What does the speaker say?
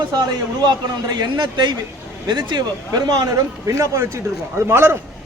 சாலையை உருவாக்கணுன்ற எண்ணத்தை விதைச்சு பெருமானிடம் விண்ணப்பம் வச்சுட்டு இருக்கோம். அது மலரும்.